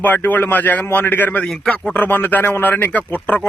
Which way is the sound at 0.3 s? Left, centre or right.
Left.